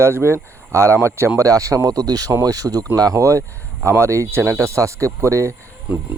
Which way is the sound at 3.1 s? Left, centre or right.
Right.